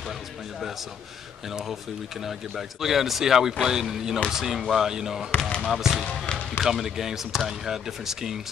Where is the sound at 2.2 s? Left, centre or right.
Centre.